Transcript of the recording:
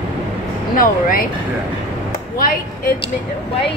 No, right? Yeah. Why?